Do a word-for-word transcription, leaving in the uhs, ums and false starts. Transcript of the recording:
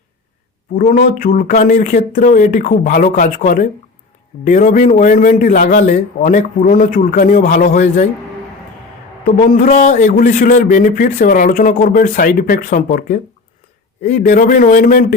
পুরনো চুলকানির ক্ষেত্রেও এটি খুব ভালো কাজ করে। ডেরোবিন ওয়েনমেন্টটি লাগালে অনেক পুরনো চুলকানিও ভালো হয়ে যায়। তো বন্ধুরা, এগুলি ছিল এর বেনিফিটস। এবার আলোচনা করবো এর সাইড ইফেক্ট সম্পর্কে। এই ডেরোবিন ওয়েনমেন্টটি।